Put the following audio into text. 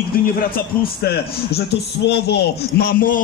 Nigdy nie wraca puste, że to słowo ma moc.